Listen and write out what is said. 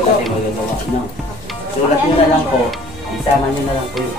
Natin magagawa, no? Sulat nyo na lang po, isama nyo na lang po yung